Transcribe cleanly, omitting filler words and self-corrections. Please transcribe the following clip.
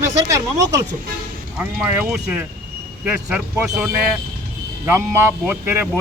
અમે સરકારમાં મોકલશું. માંગમાં એવું છે કે સરપંચોને ગામમાં 72.